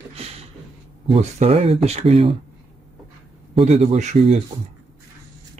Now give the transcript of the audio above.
Вот вторая веточка у него. Вот эту большую ветку.